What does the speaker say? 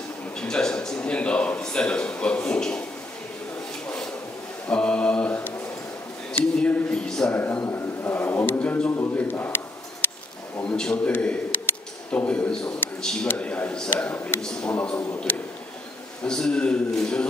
我们评价一下今天的比赛的整个过程。今天比赛当然，我们跟中国队打，我们球队都会有一种很奇怪的压力在啊，每一次碰到中国队，但是就是。